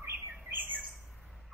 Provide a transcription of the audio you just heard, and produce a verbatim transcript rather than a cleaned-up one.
(no speech)